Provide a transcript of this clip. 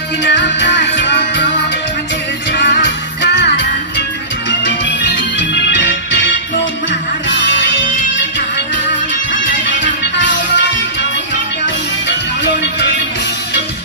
กินน้ำใต้สองรองมันชื่อชาข้านั้น ลมหารา หาราทั้งไหนทั้งเต้า เขายอกเย้าเขาล้น